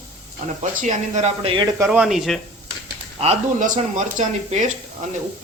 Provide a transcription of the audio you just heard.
અને પછી આની અંદર આપણે એડ કરવાની છે આદુ લસણ મરચાંની પેસ્ટ અને.